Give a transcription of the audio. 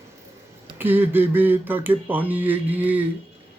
কে দেবে তাকে পানি এগিয়ে?